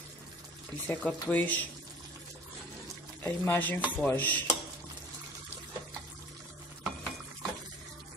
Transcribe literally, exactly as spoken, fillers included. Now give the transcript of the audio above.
Por isso é que depois a imagem foge.